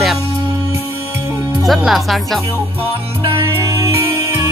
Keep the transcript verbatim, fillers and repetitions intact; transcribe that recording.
Đẹp, rất là sang trọng.